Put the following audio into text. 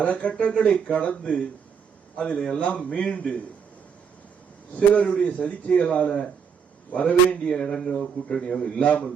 பல கட்டங்களை கடந்து அதில் எல்லாம் மீண்டு சிலருடைய சதிச்செயலால வரவேண்டிய இடங்களோ கூட்டணியோ இல்லாமல்.